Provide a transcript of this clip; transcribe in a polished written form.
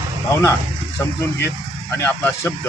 भावना समजून घेत आणि आपला शब्द.